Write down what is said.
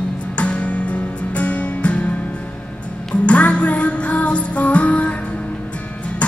On my grandpa's farm.